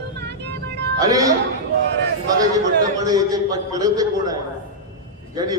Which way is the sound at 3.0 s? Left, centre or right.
Centre.